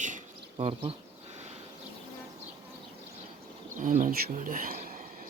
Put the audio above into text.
Larva. Hemen şöyle.